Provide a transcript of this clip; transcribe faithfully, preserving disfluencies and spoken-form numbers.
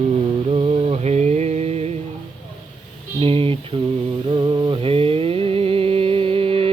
হে নিঠুর হে।